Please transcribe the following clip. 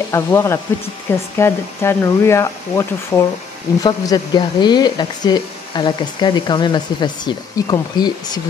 À voir la petite cascade Tan Rua Waterfall. Une fois que vous êtes garé, l'accès à la cascade est quand même assez facile, y compris si vous